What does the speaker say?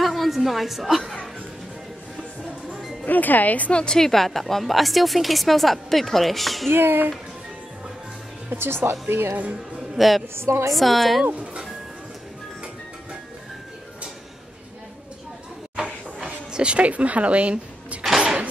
That one's nicer. Okay, it's not too bad, that one, but I still think it smells like boot polish. Yeah. I just like the sign. So straight from Halloween to Christmas.